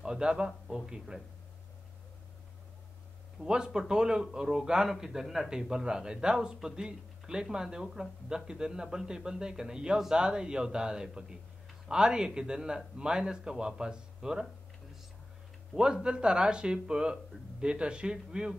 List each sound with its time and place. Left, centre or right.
0.0 s a man's voice: centre
3.4 s a man's voice: centre
15.7 s a man's voice: centre